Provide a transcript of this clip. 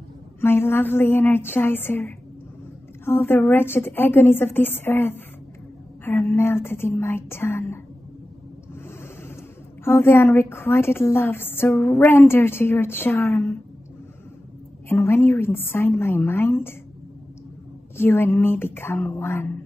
My lovely energizer, all the wretched agonies of this earth are melted in my tongue. All the unrequited love surrender to your charm. And when you're inside my mind, you and me become one.